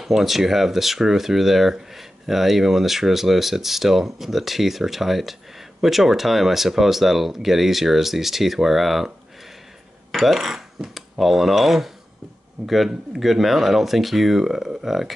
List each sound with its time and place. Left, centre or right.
0.0 s speech: centre
10.1 s speech: centre